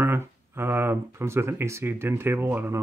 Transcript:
Comes with an ACA DIN table. I don't know.